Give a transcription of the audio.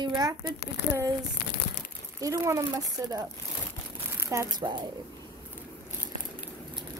We wrap it because we don't want to mess it up. That's why.